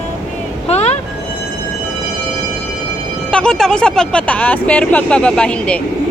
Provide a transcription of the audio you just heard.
Ha? Takot ako sa pagpataas, pero pagpababa hindi.